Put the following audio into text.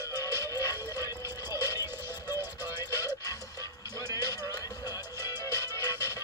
Call me Snow Rider. Whatever I touch.